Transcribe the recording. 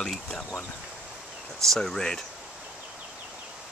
I'll eat that one. That's so red.